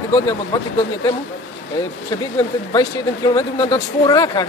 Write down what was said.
Tygodnia albo 2 tygodnie temu przebiegłem te 21 km na czworakach.